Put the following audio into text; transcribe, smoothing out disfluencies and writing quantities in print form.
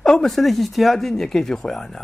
ئەو مەسەلەیەکی ئیجتیهادی نییە، کەیفی خۆیانە.